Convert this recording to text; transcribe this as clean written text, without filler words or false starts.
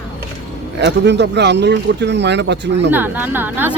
এতদিন তো আপনারা আন্দোলন করছিলেন, মাইনে পাচ্ছিলেন না বলে। না না না না।